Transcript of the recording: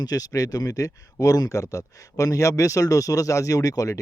Spray तुम्ही ते वरून करतात, पण ह्या बेसल डोसवरच आज एवढी क्वालिटी.